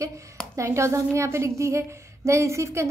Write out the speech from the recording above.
है, 9,000 हमने यहाँ पे लिख दी है। Then receive के अंदर।